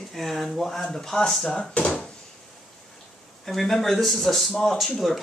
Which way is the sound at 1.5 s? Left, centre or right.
Centre.